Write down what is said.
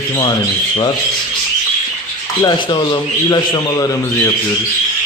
Üretimhanemiz var. İlaçlamalarımızı yapıyoruz.